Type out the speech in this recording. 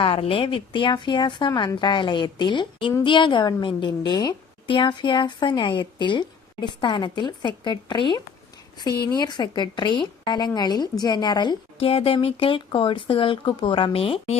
6-ലെ വിദ്യാഭ്യാസ മന്ത്രാലയത്തിൽ ഇന്ത്യ ഗവൺമെന്റിന്റെ വിദ്യാഭ്യാസ നയത്തിൽ അടിസ്ഥാനത്തിൽ secretary, senior secretary തലങ്ങളിൽ ജനറൽ അക്കാദമിക്കൽ കോഴ്സുകൾക്കു പുറമെ.